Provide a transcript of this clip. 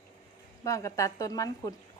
บ้างก็ตัดต้นมันขุด